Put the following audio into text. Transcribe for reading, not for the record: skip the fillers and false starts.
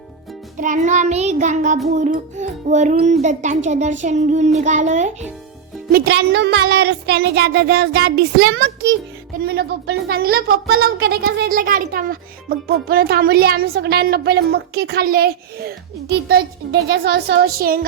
मित्रांनो, आम्ही गंगापूर वरून दत्तांचे दर्शन घेऊन निघालोय. मित्रांनो, मला रस्त्याने जाता जाता दिसले मक्की, तर मी ना पप्पाला सांगितलं, "पप्पा, लवकर एका साईडला गाडी थांबा." मग पप्पाने थांबवली. आम्ही सगळ्यांना पहिले मक्की खाल्ले तिथं, त्याच्यासोबत शेंगा.